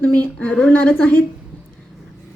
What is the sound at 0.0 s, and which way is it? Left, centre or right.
A woman's voice, left.